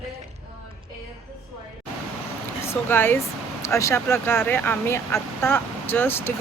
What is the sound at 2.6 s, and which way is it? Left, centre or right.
Speech, centre.